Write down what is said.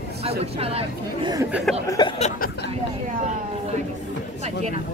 I wish I liked it. It's like Jenna.